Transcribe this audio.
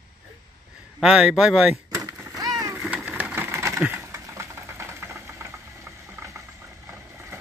Hi, bye-bye.